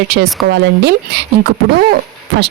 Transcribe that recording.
చేసుకోవాలండి. ఇంక ఇప్పుడు ఫస్ట్.